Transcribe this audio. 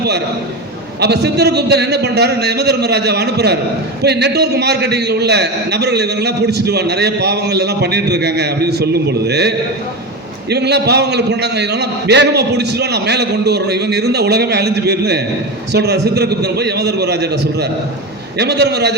அனுப்புவார். அப்ப சித்திரகுப்தன் என்ன பண்றாரு? யமதர்மராஜாவை அனுப்புறாரு. போய் நெட்வொர்க் மார்க்கெட்டிங்ல உள்ள நபர்கள் இவங்கெல்லாம் பிடிச்சிட்டு வா, நிறைய பாவங்கள் எல்லாம் பண்ணிட்டு இருக்காங்க அப்படின்னு சொல்லும் பொழுது, இவங்கெல்லாம் பாவங்கள் பண்ணாங்க, இதெல்லாம் வேகமா பிடிச்சிட்டு நான் மேலே கொண்டு வரணும், இவங்க இருந்தா உலகமே அழிஞ்சு போயிருன்னு சொல்றாரு. சித்திரகுப்தன் போய் யமதர்மராஜாட்ட சொல்றாரு. யமதர்மராஜா.